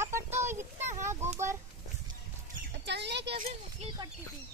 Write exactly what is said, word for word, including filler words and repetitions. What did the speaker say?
पर तो इतना हाँ गोबर, चलने के भी मुश्किल पड़ती थी।